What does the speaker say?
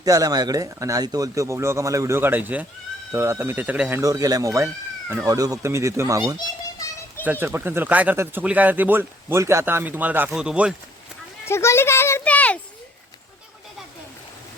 ते आला माझ्याकडे आणि आधी तो बोलतो, बबलू काका, मला व्हिडिओ काढायचे आहे. तर आता मी त्याच्याकडे हँडओव्हर केला आहे मोबाईल आणि ऑडिओ फक्त मी देतोय मागून. चल चल, पटकन चल. काय करताय छकुली? काय करते? बोल बोल की आता आम्ही तुम्हाला दाखवतो, बोल. छकोली, काय करतेस?